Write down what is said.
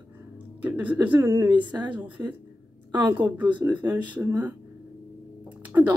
La personne qui m'a donné le message, en fait, a encore besoin de faire un chemin.